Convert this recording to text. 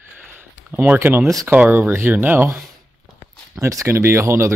I'm working on this car over here now. It's going to be a whole nother